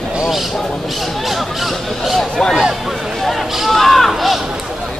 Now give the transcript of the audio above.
Juana.